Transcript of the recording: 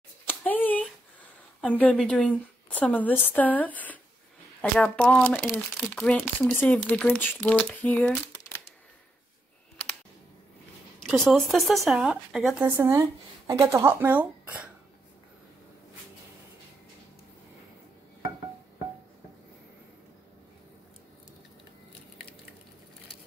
Hey, I'm going to be doing some of this stuff. I got bomb and it's the Grinch. I'm going to see if the Grinch will appear. Okay, so let's test this out. I got this in there. I got the hot milk.